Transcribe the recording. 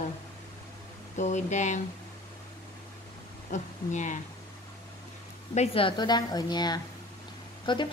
Tôi đang ở nhà. Bây giờ tôi đang ở nhà. Câu tiếp.